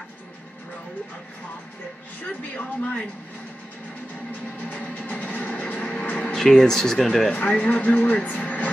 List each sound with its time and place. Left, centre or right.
2.2 s music: left
4.6 s music: left
6.3 s speech: centre
7.6 s music: left